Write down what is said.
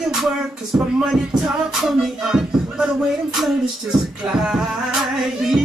Work, 'cause my money talk for me, but the way them floaters just glide.